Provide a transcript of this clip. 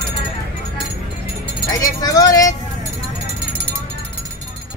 Hay de sabores.